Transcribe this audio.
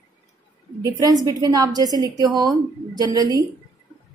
Difference between आप जैसे लिखते हो जनरली।